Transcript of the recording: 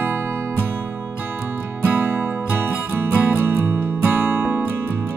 (no speech)